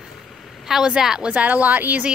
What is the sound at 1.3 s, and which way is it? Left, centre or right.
Speech, centre.